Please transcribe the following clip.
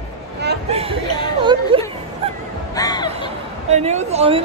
After 3 hours. And it was only